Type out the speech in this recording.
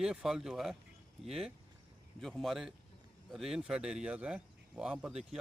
ये फल जो है, ये जो हमारे rain fed areas हैं वहाँ पर देखिए।